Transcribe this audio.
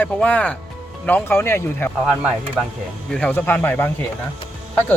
เพราะว่าน้องเขาเนี่ยอยู่แถว สะพานใหม่พี่บางเขน อยู่แถวสะพานใหม่บางเขนนะ ถ้าเกิด